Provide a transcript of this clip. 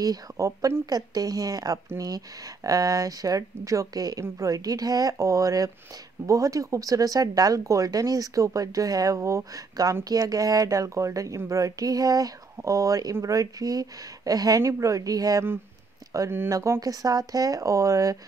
Open करते हैं अपनी शर्ट जो कि एम्ब्रॉयडर्ड है और बहुत ही खूबसूरत सा डल गोल्डन इसके ऊपर जो है वो काम किया गया है। डल गोल्डन एम्ब्रॉयडरी है और embroidery hand embroidery है और नगों के साथ है और।